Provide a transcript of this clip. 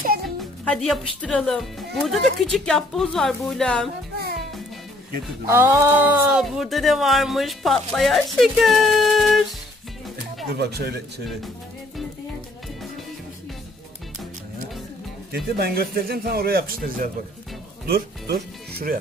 Hadi yapıştıralım. Burada da küçük yapboz var Buğlem. Getir. Aa, burada ne varmış? Patlayan şeker. Dur bak şöyle şöyle. Getir, ben göstereceğim, sen oraya yapıştıracağız bak. Dur dur şuraya.